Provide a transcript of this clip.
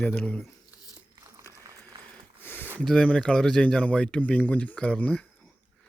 ഇതളുകൾ. ഇത് ഇതേമാതിരി കളർ ചേഞ്ചാണ്, വൈറ്റും പിങ്കും കലർന്ന്.